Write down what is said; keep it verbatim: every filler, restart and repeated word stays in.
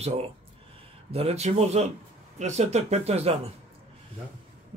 Ovo. Da recimo za desetak, petnaest dana. Da.